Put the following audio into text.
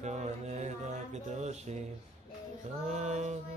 כהניך הקדושים.